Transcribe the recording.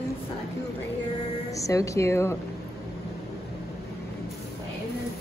So I can layer. So cute.